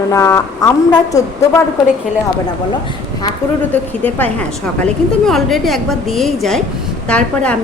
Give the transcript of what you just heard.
না আমরা 14 বার করে খেলে হবে না বলো, ঠাকুরেরও তো খিদে পায়। হ্যাঁ, সকালে কিন্তু আমি অলরেডি একবার দিয়েই যাই, তারপরে আমি।